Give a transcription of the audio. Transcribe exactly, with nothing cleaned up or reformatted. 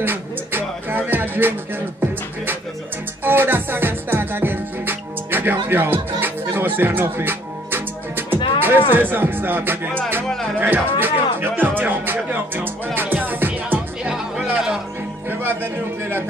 Cause me a drink, you know. Oh, that song can start again, G. Yeah, yo, yo. You know, say nothing. What you say song start again? Yeah, yeah, yeah, yeah, yeah, yeah, yeah, yeah. Hold on. Hold on. Never the nuclear.